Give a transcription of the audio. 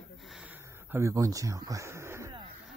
अभी पहुंचे हैं ऊपर।